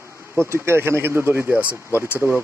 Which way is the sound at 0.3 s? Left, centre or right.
Right.